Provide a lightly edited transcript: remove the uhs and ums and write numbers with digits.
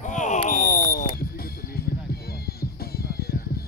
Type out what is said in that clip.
Oh! It's good for me and you to go up. Yeah.